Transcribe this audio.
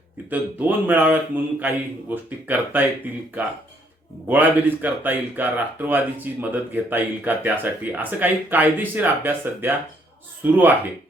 तिथं दोन मिळाव्यात म्हणून काही गोष्टी करता येतील का, गोळाबेरीज करता येईल का, राष्ट्रवादीची मदत घेता येईल का त्यासाठी, असं काही कायदेशीर अभ्यास सध्या सुरू आहे.